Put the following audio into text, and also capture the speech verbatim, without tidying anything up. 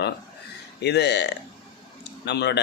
இது நம்மளோட.